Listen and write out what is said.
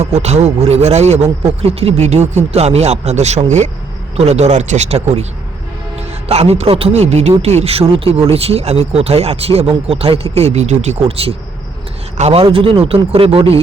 কোথাও ঘুরে বেড়াই এবং প্রকৃতির ভিডিও কিন্তু আমি আপনাদের সঙ্গে তুলে ধরার চেষ্টা করি। তো আমি প্রথমেই ভিডিওটির শুরুতেই বলেছি আমি কোথায় আছি এবং কোথায় থেকে এই ভিডিওটি করছি। আবারও যদি নতুন করে বলি,